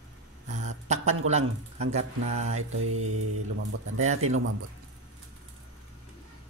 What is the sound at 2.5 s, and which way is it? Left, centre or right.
Mantra, right.